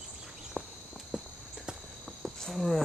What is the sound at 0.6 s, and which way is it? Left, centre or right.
Walk, right.